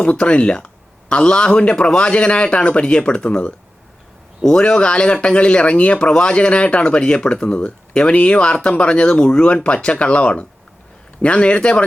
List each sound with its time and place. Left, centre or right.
0.0 s speech: left